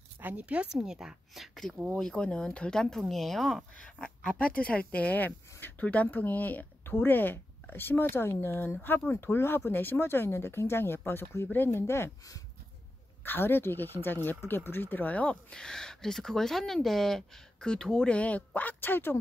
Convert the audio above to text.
많이 피었습니다. 그리고 이거는 돌단풍이에요. 아파트 살 때 돌단풍이 돌에 심어져 있는 화분, 돌 화분에 심어져 있는데 굉장히 예뻐서 구입을 했는데 가을에도 이게 굉장히 예쁘게 물이 들어요. 그래서 그걸 샀는데 그 돌에 꽉 찰 정도.